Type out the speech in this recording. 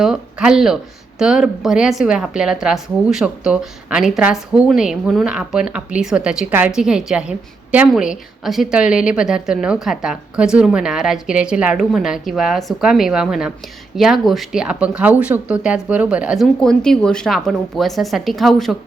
खाल्लं तर बऱ्याच वेळा आपल्याला त्रास होऊ शकतो आणि त्रास होऊ नये म्हणून आपण आपली स्वतःची काळजी घ्यायची आहे. त्यामुळे असे तळलेले पदार्थ न खाता खजूर म्हणा, राजगिऱ्याचे लाडू म्हणा किंवा सुकामेवा म्हणा, या गोष्टी आपण खाऊ शकतो. त्याचबरोबर अजून कोणती गोष्ट आपण उपवासासाठी खाऊ शकतो?